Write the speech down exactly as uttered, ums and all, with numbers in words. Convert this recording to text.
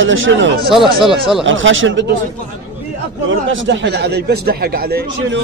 ولا شنو؟ صلح صلح صلح. الخشن بده بس دحق علي، بس دحق علي. شنو؟